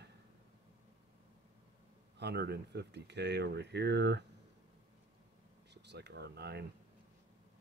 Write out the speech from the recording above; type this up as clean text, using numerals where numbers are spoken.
150K over here. This looks like R9.